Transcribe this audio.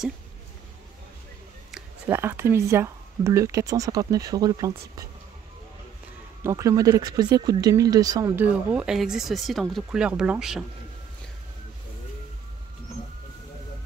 C'est la Artemisia bleue, 459 € le plan type. Donc le modèle exposé coûte 2202 €. Elle existe aussi donc de couleur blanche.